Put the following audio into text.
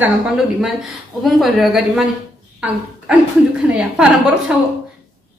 Jaga bandok rimani, obo wngkha rega rimani. Ang ani khunju khnaya, para borok sao.